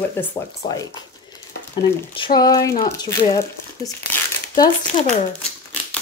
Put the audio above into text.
What this looks like. And I'm going to try not to rip this dust cover.